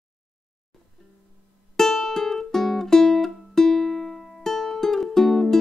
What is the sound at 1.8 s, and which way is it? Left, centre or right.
Music, centre.